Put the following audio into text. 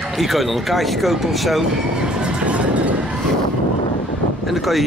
Hier kan je dan een kaartje kopen of zo. En dan kan je